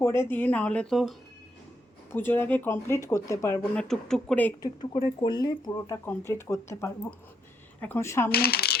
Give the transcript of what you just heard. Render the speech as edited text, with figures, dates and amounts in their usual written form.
করে দিই, নাহলে তো পুজোর আগে কমপ্লিট করতে পারবো না। টুকটুক করে একটু একটু করে করলে পুরোটা কমপ্লিট করতে পারবো। এখন সামনে।